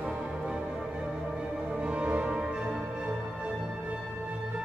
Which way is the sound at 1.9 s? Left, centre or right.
Right.